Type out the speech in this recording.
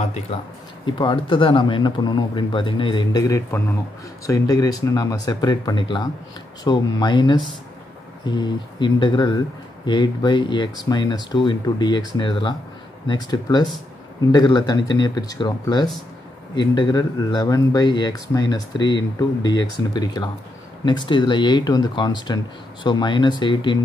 மாற்றிக்கலாம். இப்போ அடுத்ததாக நம்ம என்ன பண்ணணும் அப்படின்னு பார்த்தீங்கன்னா, இதை இன்டகிரேட் பண்ணணும். ஸோ இன்டகிரேஷனை நம்ம செப்பரேட் பண்ணிக்கலாம். So minus integral 8 by x minus 2 into டிஎக்ஸ்னு எழுதலாம். நெக்ஸ்ட்டு ப்ளஸ் இன்டெக்ரலை தனித்தனியாக பிரிச்சுக்கிறோம். Plus integral 11 by x minus 3 into டிஎக்ஸ்னு பிரிக்கலாம். நெக்ஸ்ட் இதில் 8 வந்து constant. So minus 8.